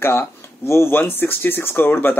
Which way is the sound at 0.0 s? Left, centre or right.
Left.